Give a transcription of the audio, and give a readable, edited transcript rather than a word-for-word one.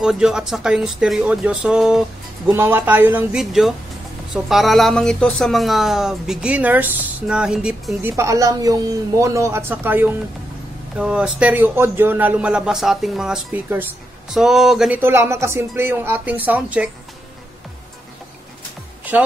Audio at saka yung stereo audio. So gumawa tayo ng video. So para lamang ito sa mga beginners na hindi pa alam yung mono at saka yung stereo audio na lumalabas sa ating mga speakers. So ganito lamang kasimple yung ating sound check. Shout